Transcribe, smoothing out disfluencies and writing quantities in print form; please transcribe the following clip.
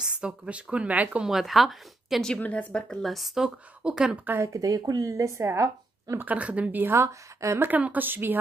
Stock باش نكون معكم واضحة. كنجيب منها تبارك الله stock وكنبقى هكذايا كل ساعة نبقى نخدم بها، ما كنقش بها.